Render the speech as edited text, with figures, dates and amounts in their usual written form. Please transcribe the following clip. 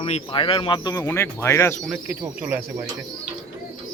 এই পায়রার মাধ্যমে অনেক ভাইরাস, অনেক কিছু চলে আসে বাড়িতে।